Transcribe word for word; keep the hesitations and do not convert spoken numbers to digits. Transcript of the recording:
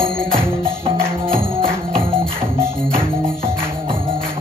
Krishna, Krishna Krishna.